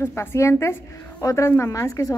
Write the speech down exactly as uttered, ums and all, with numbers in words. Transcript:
Pacientes, otras mamás que son.